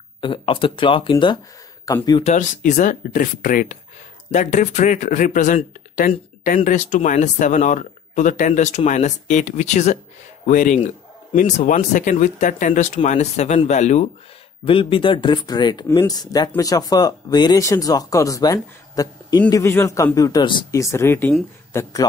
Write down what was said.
of the clock in the computers is a drift rate. That drift rate represent 10 raised to minus 7 or to the 10 raised to minus 8, which is varying. Means 1 second with that 10 raised to minus 7 value will be the drift rate. Means that much of a variations occurs when the individual computers is reading the clock.